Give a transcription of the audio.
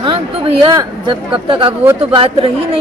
हाँ तो भैया, जब कब तक, अब वो तो बात रही नहीं।